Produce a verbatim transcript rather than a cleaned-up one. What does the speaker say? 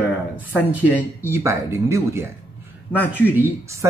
三千一百零六点，那距离三。